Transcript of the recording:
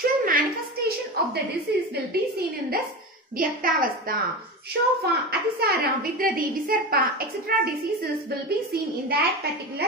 Manifestation of the disease will be seen in this Vyaktavastha. Shofa, Atisara, Vidradi, Visarpa, etc. diseases will be seen in that particular